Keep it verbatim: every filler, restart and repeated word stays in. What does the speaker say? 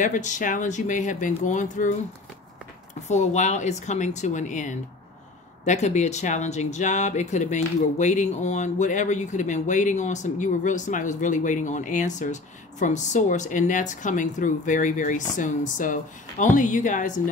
Whatever challenge you may have been going through for a while is coming to an end. That could be a challenging job. It could have been you were waiting on whatever you could have been waiting on. Some you were really somebody was really waiting on answers from source, and that's coming through very, very soon. So only you guys know.